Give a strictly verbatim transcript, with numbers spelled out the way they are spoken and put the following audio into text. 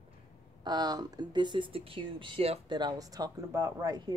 Um, this is the cube shelf that I was talking about right here.